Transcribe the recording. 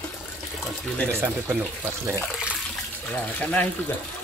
Pas di leher. Tidak sampai penuh, pas leher. Ya, karena itu kan.